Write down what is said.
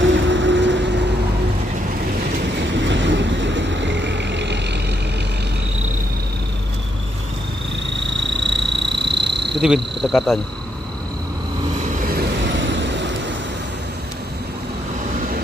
Itu Bin, kata-katanya.